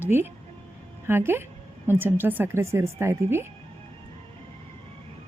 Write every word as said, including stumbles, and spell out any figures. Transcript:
ಹಾಗೆ ಒಂದು ಚಮಚ ಸಕ್ಕರೆ ಸೇರಿಸ್ತಾ ಇದ್ದೀವಿ.